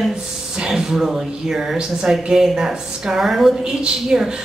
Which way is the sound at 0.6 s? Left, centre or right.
Centre.